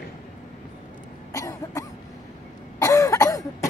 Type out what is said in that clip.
(no speech)